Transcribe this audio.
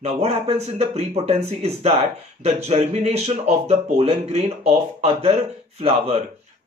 Now what happens in the prepotency is that the germination of the pollen grain of other flower.